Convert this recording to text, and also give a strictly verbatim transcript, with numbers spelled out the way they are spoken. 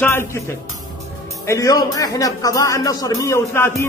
الكتل. اليوم إحنا بقضاء النصر مئة وثلاثين.